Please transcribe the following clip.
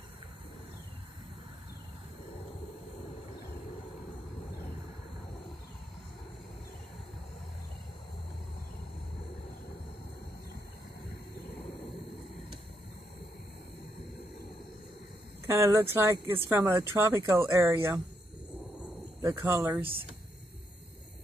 Kind of looks like it's from a tropical area, the colors.